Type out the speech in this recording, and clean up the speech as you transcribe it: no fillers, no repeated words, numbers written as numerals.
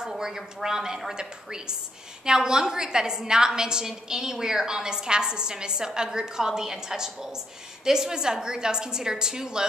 Were your Brahmin or the priests. Now, one group that is not mentioned anywhere on this caste system is a group called the Untouchables. This was a group that was considered too low.